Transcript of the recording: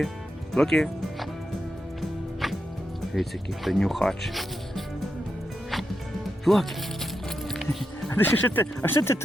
Локі. Дивіться, який то нюхач. Локі. А що ти?